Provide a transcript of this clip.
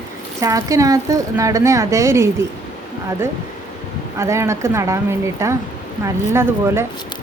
ചാക്കിനകത്ത് നടുന്ന അതേ രീതി അതേ കണക്ക് നടാൻ വേണ്ടിയിട്ടാണ് നല്ലതുപോലെ.